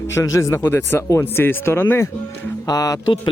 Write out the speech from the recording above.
Шенджин знаходиться он з цієї сторони, а тут.